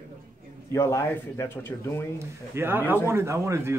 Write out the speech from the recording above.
Your life, that's what you're doing. Yeah, I wanted to do.